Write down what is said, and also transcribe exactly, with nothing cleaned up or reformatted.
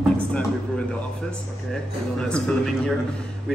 Next time we brew in the office, okay? Ilona is filming here. We